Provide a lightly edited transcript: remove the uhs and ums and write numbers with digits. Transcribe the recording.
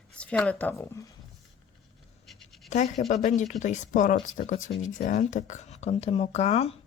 Z fioletową. Te chyba będzie tutaj sporo z tego, co widzę, tak kątem oka.